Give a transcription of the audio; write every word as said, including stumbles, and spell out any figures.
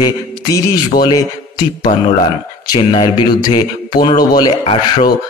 তিরিশ বলে তিপ্পান্ন রান, চেন্নাইয়ের বিরুদ্ধে পনেরো বলে আঠারো।